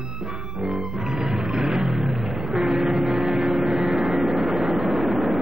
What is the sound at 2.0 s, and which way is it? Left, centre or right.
Vehicle, centre.